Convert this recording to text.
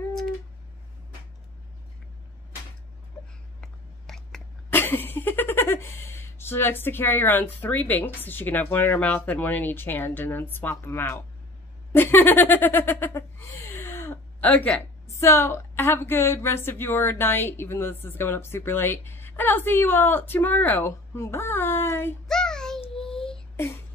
She likes to carry around 3 binks so she can have one in her mouth and one in each hand and then swap them out. Okay, so have a good rest of your night, even though this is going up super late. And I'll see you all tomorrow. Bye. Bye.